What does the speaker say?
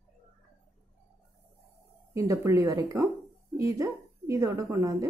இந்த புள்ளி வரைக்கும் இது இதோட கொண்டாந்து.